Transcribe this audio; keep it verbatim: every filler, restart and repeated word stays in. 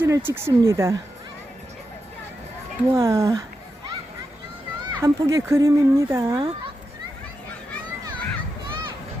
사진을 찍습니다. 와, 한 폭의 그림입니다.